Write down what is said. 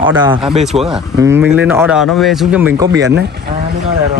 Order. À, bê xuống à? Ừ, mình lên order nó bê xuống cho mình có biển đấy. À, lên order rồi.